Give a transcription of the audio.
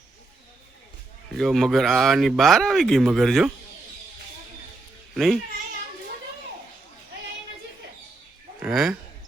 જો મગર આની બહાર આવી ગઈ મગર, જો નહીં હે.